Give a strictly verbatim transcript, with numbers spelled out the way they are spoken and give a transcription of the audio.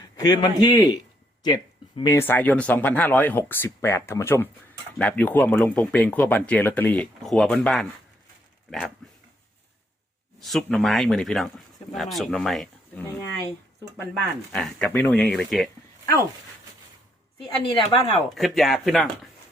คืนวันที่ เจ็ด เมษายน สองพันห้าร้อยหกสิบแปดท่านผู้ชมนะครับอยู่ขั้วมาลงปงเปงขั้วบันเจลอตเตอรี่ครัวบ้านๆนะครับ ซุปหน่อไม้มือนี่พี่น้องนะครับซุปหน่อไม้ ง่ายๆซุปบ้าน อ่ะกับเมนูหยังอีกเลยเจ ๆเอ้าสิอันนี้แหละบ้านเรา คืดอยากพี่น้อง